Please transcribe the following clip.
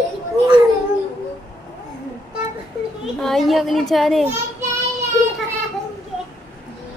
Ayak ni cari.